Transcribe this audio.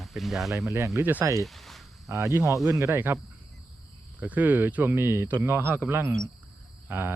เป็นยาไล่แมลงหรือจะใส่ ยี่ห้ออื่นก็ได้ครับ ก็คือช่วงนี้ต้นเงาะเฮากำลัง